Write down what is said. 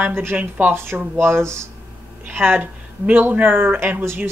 That Jane Foster had Mjolnir and was